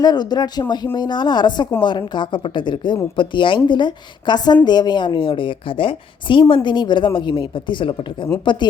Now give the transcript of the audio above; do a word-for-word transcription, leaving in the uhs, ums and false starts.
ருத்ராட்ச மகிமையினால் அரசகுமாரன் காக்கப்பட்டதற்கு. முப்பத்தி ஐந்தில் கசன் தேவயானியோடைய கதை, சீமந்தினி விரத மகிமை பற்றி சொல்லப்பட்டிருக்கு. முப்பத்தி.